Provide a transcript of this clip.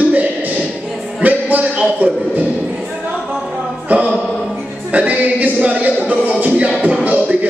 Do that. Make money off of it. Huh? And then get somebody else to go on two y'all partner up together.